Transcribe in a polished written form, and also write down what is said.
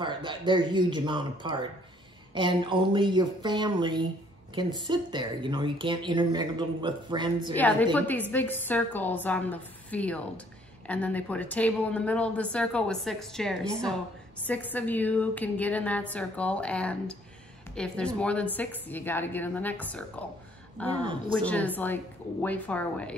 They're a huge amount apart. And only your family can sit there. You know, you can't intermingle with friends or anything. Yeah, they put these big circles on the field, and then they put a table in the middle of the circle with 6 chairs. Yeah. So 6 of you can get in that circle, and if there's more than 6, you got to get in the next circle, which is like way far away.